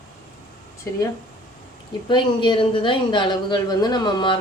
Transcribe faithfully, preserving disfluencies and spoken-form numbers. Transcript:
சரியா? இப்போ இங்கேருந்து தான் இந்த அளவுகள் வந்து நம்ம மார்க்.